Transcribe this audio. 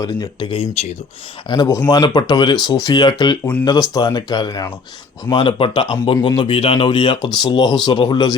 ഞെട്ടുകയും ചെയ്തു. അങ്ങനെ ബഹുമാനപ്പെട്ടവർ സൂഫിയാക്കൾ ഉന്നത സ്ഥാനക്കാരനാണ്. ബഹുമാനപ്പെട്ട അമ്പംകുന്ന് ബീരാൻ ഔലിയ ഖുദ്സല്ലാഹു സിറഹുൽ.